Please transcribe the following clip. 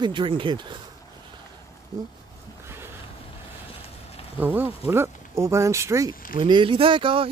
Been drinking. Oh well, look, Orban Street. We're nearly there, guys.